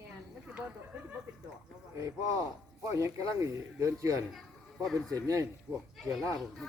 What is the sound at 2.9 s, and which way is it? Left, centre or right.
Speech, right.